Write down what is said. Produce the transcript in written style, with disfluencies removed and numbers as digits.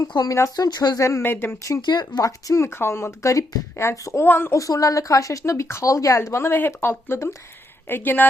Kombinasyon çözemedim. Çünkü vaktim mi kalmadı? Garip. Yani o an o sorularla karşılaştığımda bir kal geldi bana ve hep atladım. Genel.